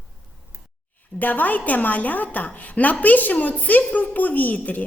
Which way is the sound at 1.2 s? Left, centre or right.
Left.